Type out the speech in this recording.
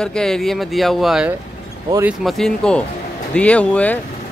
के एरिया में दिया हुआ है और इस मशीन को दिए हुए।